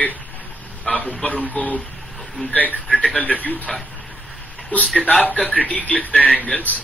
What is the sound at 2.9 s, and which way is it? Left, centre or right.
Speech, left.